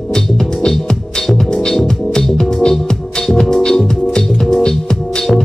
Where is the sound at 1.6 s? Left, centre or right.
Centre.